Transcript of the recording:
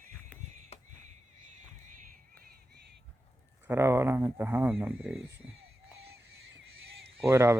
ખરાવાળાને તો હાવ નબળી છે. કોર આવે.